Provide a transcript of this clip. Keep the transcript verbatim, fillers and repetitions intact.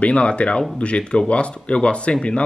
Bem na lateral, do jeito que eu gosto. Eu gosto sempre na